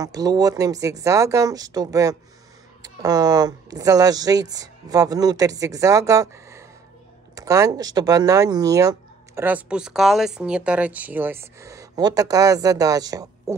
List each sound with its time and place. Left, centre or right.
0.0 s speech: centre